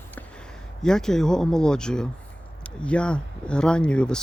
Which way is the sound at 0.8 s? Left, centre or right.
Centre.